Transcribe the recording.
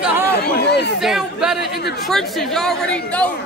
It sound better in the trenches. You already know.